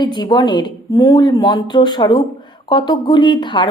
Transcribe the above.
জীবনের মূল মন্ত্রস্বরূপ কতকগুলি।